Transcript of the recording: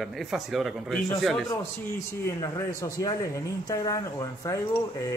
Es fácil ahora con redes sociales. Nosotros sí, en las redes sociales, en Instagram o en Facebook.